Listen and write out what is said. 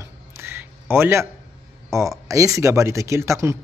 Olha, ó, esse gabarito aqui, ele tá com